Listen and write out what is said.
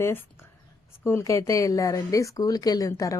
స్కూల్కి అయితే వెళ్ళారండి. స్కూల్కి వెళ్ళిన తర్వాత.